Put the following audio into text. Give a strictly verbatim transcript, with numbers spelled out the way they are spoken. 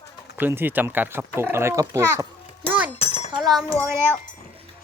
พื้นที่จำกัดครับปลูกอะไรก็ปลูกครับ นู่นเขาล้อมรั้วไปแล้ว